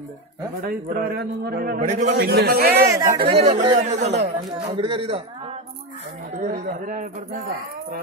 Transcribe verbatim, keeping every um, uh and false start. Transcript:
ഇവിടെ ഇത്ര വരെ വന്നു. പിന്നെ അങ്ങോട്ട് കയറിയതാ, അങ്ങോട്ട് കയറിയതാ.